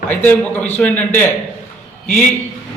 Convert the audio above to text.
అయితే ఇంకొక విషయం ఏంటంటే ఈ